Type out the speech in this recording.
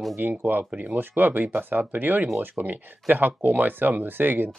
銀行アプリ、もしくは V パスアプリより申し込み。で、発行枚数は無制限。